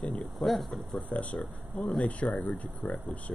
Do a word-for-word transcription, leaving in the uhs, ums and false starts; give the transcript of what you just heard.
Continue. Question Yeah. for the professor. I want to make sure I heard you correctly, sir.